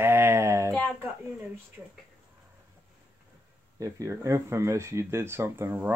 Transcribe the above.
Bad. Bad got your nose trick. If you're infamous, you did something wrong.